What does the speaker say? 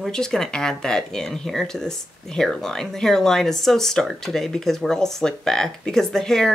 We're just going to add that in here to this hairline. The hairline is so stark today because we're all slicked back, because the hair